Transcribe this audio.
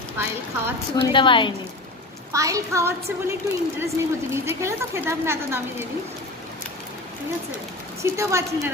পায়েল খাওয়াচ্ছে, শুনতে পাইনি। পায়েল খাওয়াচ্ছে বলে একটু ইন্টারেস্ট নিয়ে হচ্ছে, নিজে খেলে তো খেতাম না এত দামি জিনিস, ঠিক আছে? ছিতেও পারছি না।